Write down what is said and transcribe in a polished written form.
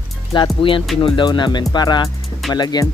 Lahat po yan pinull down namin para malagyan.